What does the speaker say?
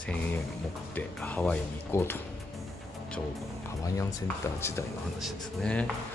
1000円持ってハワイに行こうと。長後のハワイアンセンター時代の話ですね。